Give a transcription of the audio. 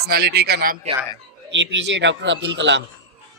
Personality का नाम क्या है? APJ doctor Abdul Kalam.